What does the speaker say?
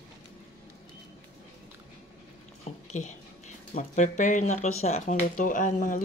Okay. Mag-prepare na ko sa akong lutuan, mga.